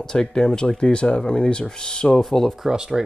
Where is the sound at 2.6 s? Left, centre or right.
Centre.